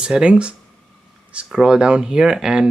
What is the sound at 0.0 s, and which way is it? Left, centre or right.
Speech, right.